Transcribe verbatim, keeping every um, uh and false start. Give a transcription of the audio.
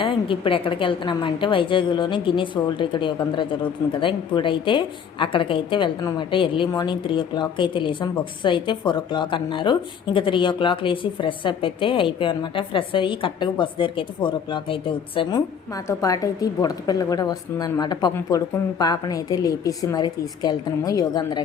ఇంక ఇప్పుడు ఎక్కడికి వెళ్తున్నామంటే వైజాగ్లోని Guinness world record Yogandhra జరుగుతుంది కదా, ఇప్పుడైతే అక్కడికైతే వెళ్తున్నాం. Early morning three ఓ clock అయితే లేసాం. బస్సు అయితే ఫోర్ ఓ క్లాక్ అన్నారు. ఇంకా త్రీ ఓ క్లాక్ లేచి ఫ్రెష్ అప్ అయితే అయిపోయాం అనమాట. ఫ్రెష్ అయ్యి కరెక్ట్గా బస్సు దగ్గరికి అయితే ఫోర్ ఓ క్లాక్ అయితే వచ్చాము. మాతో పాటు అయితే ఈ బుడత పిల్ల కూడా వస్తుందన్నమాట. పాపం పడుకున్న పాపని అయితే లేపేసి మరీ తీసుకెళ్తున్నాము యోగాంధ్ర.